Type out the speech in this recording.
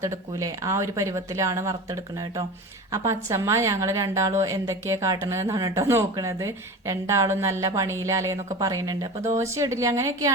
വറുത്തെടുക്കൂലേ, ആ ഒരു പരുവത്തിലാണ് വറുത്തെടുക്കണത് കേട്ടോ. അപ്പം അച്ചമ്മ ഞങ്ങൾ രണ്ടാളും എന്തൊക്കെയാ കാട്ടണതെന്നാണ് കേട്ടോ നോക്കണത്. രണ്ടാളും നല്ല പണിയിലല്ലേന്നൊക്കെ പറയുന്നുണ്ട്. അപ്പോൾ ദോശ ഇഡ്ഡലി അങ്ങനെയൊക്കെയാണ്.